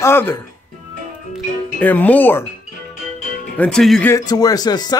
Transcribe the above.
Other and more until you get to where it says